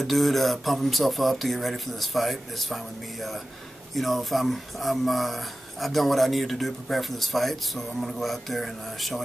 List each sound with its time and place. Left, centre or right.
0.0 s speech: centre